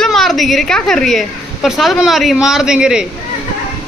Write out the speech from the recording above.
मार देगी रे, क्या कर रही है? प्रसाद बना रही है, मार देंगे रे।